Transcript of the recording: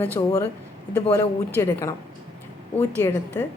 ചോറ് ഇതുപോലെ ഊറ്റിയെടുക്കണം. ഊറ്റിയെടുത്ത്.